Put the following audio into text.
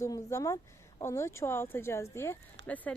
Zaman onu çoğaltacağız diye. Mesela.